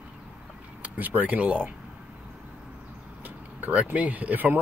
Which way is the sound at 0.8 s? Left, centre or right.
Right.